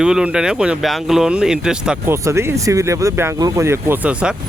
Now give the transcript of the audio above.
సిబిల్ ఉంటేనే కొంచెం bank loan interest తక్కువ వస్తుంది. సిబిల్ లేకపోతే బ్యాంక్ లోన్ కొంచెం ఎక్కువ వస్తుంది సార్.